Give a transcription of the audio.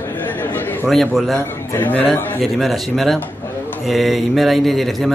Χρόνια πολλά, καλημέρα για τη μέρα σήμερα. Η μέρα είναι η τελευταία.